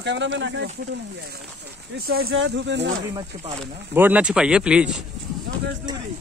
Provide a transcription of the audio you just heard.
इस साइड से धूप बोर्ड भी मत छिपा देना। बोर्ड ना छिपाइए प्लीज।